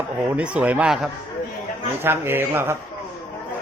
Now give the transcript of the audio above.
โอ้โหนี่สวยมากครับ นี่ช่างเอของเราครับ